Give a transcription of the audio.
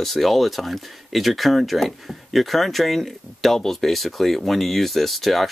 All the time, is your current drain. Your current drain doubles basically when you use this to